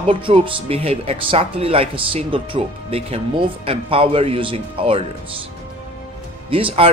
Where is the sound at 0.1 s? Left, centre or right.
Centre.